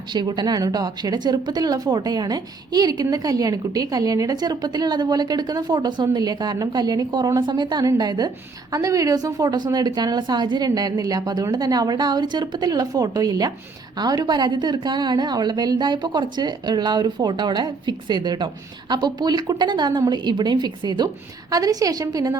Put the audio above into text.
അക്ഷയക്കുട്ടനാണ് കേട്ടോ. അക്ഷയുടെ ചെറുപ്പത്തിലുള്ള ഫോട്ടോയാണ് ഈ ഇരിക്കുന്നത്. കല്യാണിക്കുട്ടി. കല്യാണിയുടെ ചെറുപ്പത്തിലുള്ള അതുപോലൊക്കെ എടുക്കുന്ന ഫോട്ടോസൊന്നുമില്ല. കാരണം കല്യാണി കൊറോണ സമയത്താണ് ഉണ്ടായത്. അന്ന് വീഡിയോസും ഫോട്ടോസൊന്നും എടുക്കാനുള്ള സാഹചര്യം ഉണ്ടായിരുന്നില്ല. അപ്പോൾ അതുകൊണ്ട് തന്നെ അവളുടെ ആ ഒരു ചെറുപ്പത്തിലുള്ള ഫോട്ടോ ഇല്ല. ആ ഒരു പരാതി തീർക്കാനാണ് അവളുടെ വലുതായപ്പോൾ കുറച്ച് ഉള്ള ഒരു ഫോട്ടോ അവിടെ ഫിക്സ് ചെയ്ത് കേട്ടോ. അപ്പോൾ പുലിക്കുട്ടനെ നമ്മൾ ഇവിടെയും ഫിക്സ് ചെയ്തു. അതിനുശേഷം പിന്നെ